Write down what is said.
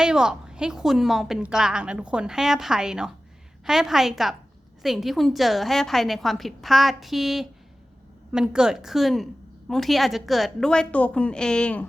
บอกให้คุณมองเป็นกลางนะทุกคนให้อภัยเนาะให้อภัยกับสิ่งที่คุณเจอให้อภัยในความผิดพลาดที่ มันเกิดขึ้นบางทีอาจจะเกิดด้วยตัวคุณเอง